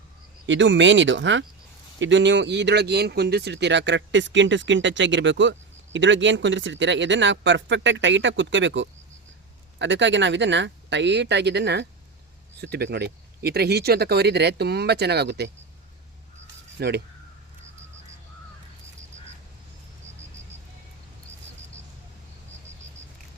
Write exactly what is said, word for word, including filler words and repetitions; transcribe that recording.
ಇದು ಮೇನ್ ಇದು. ಹಾಂ, ಇದು ನೀವು ಇದ್ರೊಳಗೆ ಏನು ಕುಂದಿರ್ಸಿರ್ತೀರಾ, correct skin to skin touch ಆಗಿರಬೇಕು. ಇದ್ರೊಳಗೆ ಏನು ಕುಂದಿರ್ಸಿರ್ತೀರಾ, ಇದನ್ನು ಪರ್ಫೆಕ್ಟಾಗಿ ಟೈಟಾಗಿ ಕುತ್ಕೋಬೇಕು. ಅದಕ್ಕಾಗಿ ನಾವು ಇದನ್ನು ಟೈಟಾಗಿ ಇದನ್ನು ಸುತ್ತಬೇಕು ನೋಡಿ. ಈ ಥರ ಹೀಚು ಅಂತ ಕವರ್ ಇದ್ದರೆ ತುಂಬ ಚೆನ್ನಾಗಾಗುತ್ತೆ ನೋಡಿ.